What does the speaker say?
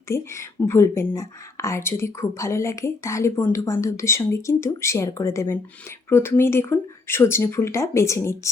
ভুলবেন না। আর যদি খুব ভালো লাগে তাহলে বন্ধু বান্ধবদের সঙ্গে কিন্তু শেয়ার করে দেবেন। প্রথমেই দেখুন সজনে ফুলটা বেছে নিচ্ছি।